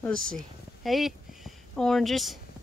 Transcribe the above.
Let's see. Hey, oranges.